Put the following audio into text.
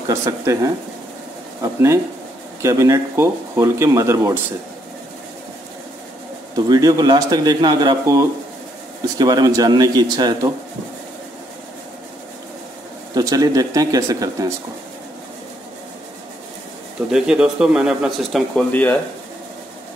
कर सकते हैं अपने कैबिनेट को खोल के मदरबोर्ड से। तो वीडियो को लास्ट तक देखना अगर आपको इसके बारे में जानने की इच्छा है तो। चलिए देखते हैं कैसे करते हैं इसको। तो देखिए दोस्तों, मैंने अपना सिस्टम खोल दिया है।